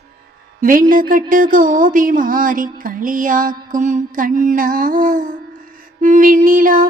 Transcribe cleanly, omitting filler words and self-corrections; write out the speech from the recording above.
വെണ്ണക്കെട്ട് ഗോപിമാരി കളിയാക്കും കണ്ണാ, വെണ്ണിലാ.